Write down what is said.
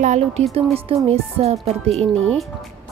Lalu ditumis-tumis seperti ini.